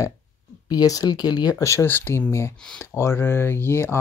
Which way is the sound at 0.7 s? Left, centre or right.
Left.